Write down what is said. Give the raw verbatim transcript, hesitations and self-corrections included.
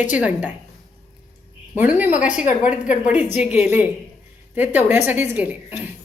याची घंटा आहे. म्हणून मी मगाशी गडबडीत गडबडीत जे गेले ते तेवढ्यासाठीच गेले.